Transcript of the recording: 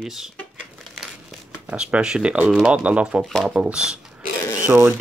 Especially a lot of bubbles. So